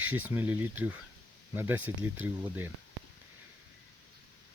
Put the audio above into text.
6 мл на 10 літрів води.